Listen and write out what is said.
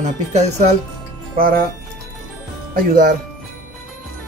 Una pizca de sal para ayudar.